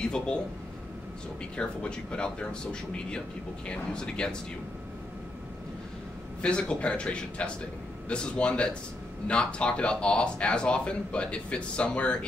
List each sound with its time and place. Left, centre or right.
0.0 s speech: centre
1.6 s speech: centre
6.4 s speech: centre